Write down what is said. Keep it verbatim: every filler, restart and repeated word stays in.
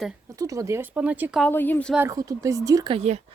А тут води ось понатікало їм зверху, тут десь дірка є.